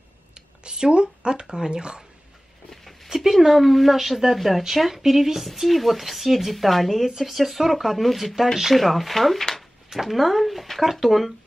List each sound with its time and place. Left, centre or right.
0.3 s speech: right
2.7 s a sound: centre
3.3 s a woman's voice: centre
5.5 s a woman's voice: centre